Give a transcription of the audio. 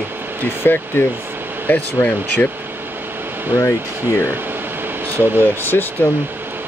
Defective SRAM chip right here. So the system